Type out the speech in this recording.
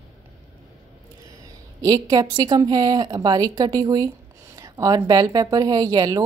एक कैप्सिकम है बारीक कटी हुई और बेल पेपर है येलो।